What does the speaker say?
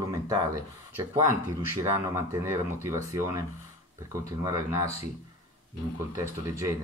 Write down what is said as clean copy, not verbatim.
Mentale, cioè quanti riusciranno a mantenere motivazione per continuare a allenarsi in un contesto del genere?